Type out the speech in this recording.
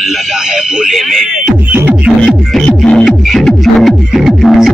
लगा है भोले में।